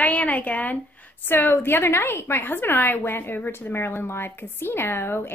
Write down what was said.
Diana again. So the other night, my husband and I went over to the Maryland Live Casino.